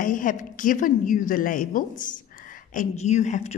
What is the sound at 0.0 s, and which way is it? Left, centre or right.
Speech, left.